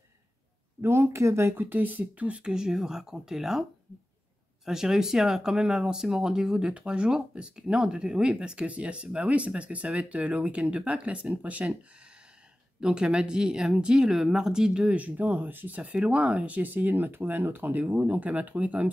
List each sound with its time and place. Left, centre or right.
0.7 s speech: right
1.5 s speech: right
2.5 s speech: centre
4.6 s speech: centre; by 11.6 s right
12.8 s speech: centre
15.0 s speech: right